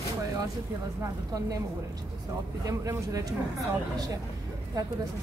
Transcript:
Koja je osetila zna da to ne mogu reći da se opiše, ne može rečima da se opiše, tako da sam